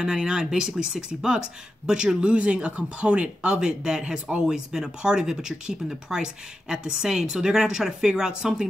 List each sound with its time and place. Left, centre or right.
0.0 s speech: centre